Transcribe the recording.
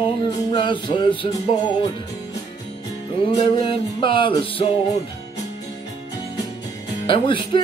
And restless and bored, living by the sword, and we're still.